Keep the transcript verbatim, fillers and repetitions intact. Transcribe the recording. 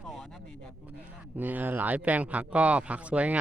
เนี่ยหลายแปลงผักก็ผักสวยงาม